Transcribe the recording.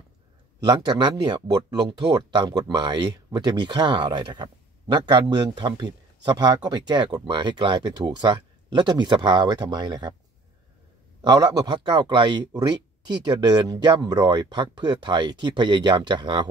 หลังจากนั้นเนี่ยบทลงโทษตามกฎหมายมันจะมีค่าอะไรนะครับนักการเมืองทำผิดสภาก็ไปแก้กฎหมายให้กลายเป็นถูกซะแล้วจะมีสภาไว้ทำไมล่ะครับ เอาละเมื่อพรรคก้าวไกลริที่จะเดินย่ำรอยพรรคเพื่อไทยที่พยายามจะหา